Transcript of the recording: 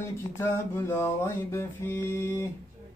الكتاب لا ريب فيه.